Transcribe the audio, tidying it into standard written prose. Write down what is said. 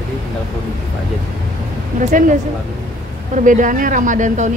Jadi tinggal produktif aja sih. Ngerasain nggak sih perbedaannya Ramadan tahun